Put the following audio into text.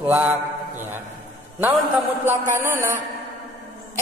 Mutlak ya. Naon kamutlakanana?